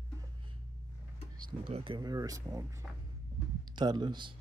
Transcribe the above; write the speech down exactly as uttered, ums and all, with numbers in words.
This look like a very small toddlers.